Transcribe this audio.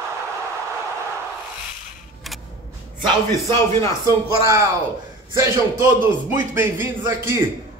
Salve, salve, nação coral! Sejam todos muito bem-vindos aqui.